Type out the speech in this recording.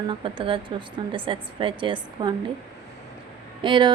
కొత్తగా చూస్తుంటే సబ్స్క్రైబ్ చేసుకోండి. ఈరోజు.